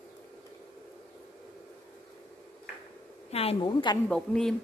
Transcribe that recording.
2 muỗng canh bột nêm.